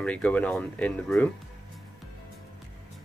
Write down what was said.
Going on in the room.